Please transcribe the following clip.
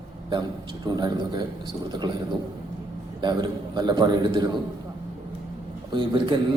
എല്ലാം ചുറ്റുമുണ്ടായിരുന്നൊക്കെ സുഹൃത്തുക്കളായിരുന്നു. എല്ലാവരും നല്ല പണിയെടുത്തിരുന്നു. അപ്പോൾ ഇവർക്കെല്ലാം.